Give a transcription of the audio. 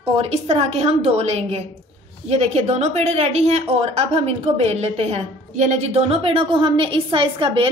और इस तरह के हम दो लेंगे। ये देखिए दोनों पेड़े रेडी हैं और अब हम इनको बेल लेते हैं। ये ले जी, दोनों पेड़ों को हमने इस साइज का बेल।